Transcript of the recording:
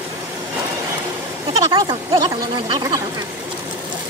就这边稍微松，有一点松没问题，但是不能太松啊。